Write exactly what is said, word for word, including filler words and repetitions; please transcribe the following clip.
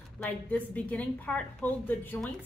Like this beginning part, hold the joints.